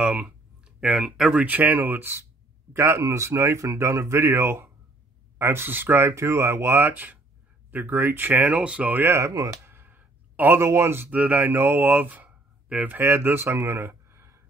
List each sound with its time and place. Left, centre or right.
0.0 s a sound: right
1.4 s speech: right
2.7 s speech: right
5.4 s speech: right
6.9 s speech: right
9.0 s speech: right
9.9 s a sound: right
10.5 s speech: right
11.1 s speech: right
11.5 s speech: right
13.0 s speech: right
13.8 s a sound: right